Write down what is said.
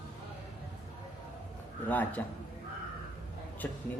राजा चटणी.